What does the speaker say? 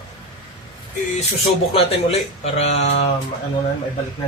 Isusubok natin uli para ano na, maibalik na.